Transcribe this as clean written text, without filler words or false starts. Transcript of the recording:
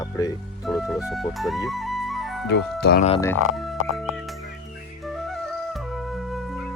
આપણે થોડો થોડો સપોર્ટ કરીએ. જો ધાણાને.